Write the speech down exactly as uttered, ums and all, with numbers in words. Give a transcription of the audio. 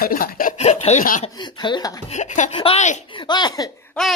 Thử lại, thử lại, thử lại. Ê, ê, ê.